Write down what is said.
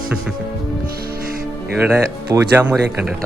ഇവിടെ പൂജാമുറിയൊക്കെ ഉണ്ട് കേട്ടോ.